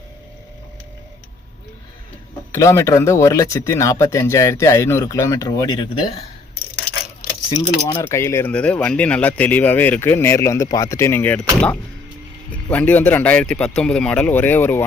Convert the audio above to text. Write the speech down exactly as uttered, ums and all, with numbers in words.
Kilometre வந்து ஒரு லட்சத்தி நாற்பத்தி அஞ்சாயிரத்தி ஐநூறு கிலோமீட்டர் ஓடி இருக்குது. சிங்கிள் ஓனர் கையில் இருந்தது. வண்டி நல்லா தெளிவாகவே இருக்குது. நேரில் வந்து பார்த்துட்டு நீங்கள் எடுத்துக்கலாம். வண்டி வந்து ரெண்டாயிரத்தி பத்தொம்பது மாடல், ஒரே ஒரு.